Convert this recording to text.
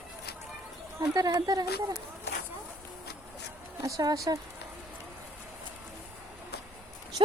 হাত ধরো, হাত ধরো, হাত ধরো। আসো আসো।